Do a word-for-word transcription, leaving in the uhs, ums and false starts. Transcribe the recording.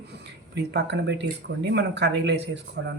ఇప్పుడు ఇది పక్కన పెట్టేసుకోండి. మనం కర్రీలో వేసేసుకోవాలి.